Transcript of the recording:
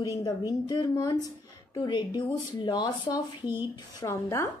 During the winter months to reduce loss of heat from the